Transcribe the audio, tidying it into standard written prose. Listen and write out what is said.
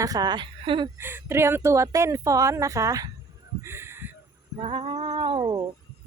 นะคะ เตรียมตัวเต้นฟ้อนนะคะ ว้าว